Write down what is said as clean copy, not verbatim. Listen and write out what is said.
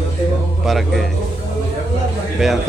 Para que vean.